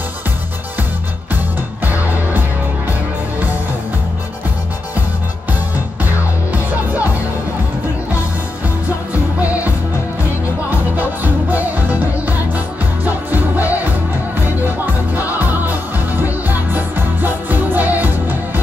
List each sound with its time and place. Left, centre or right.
1.9 s music: right
6.1 s music: right
11.0 s music: right
15.1 s music: right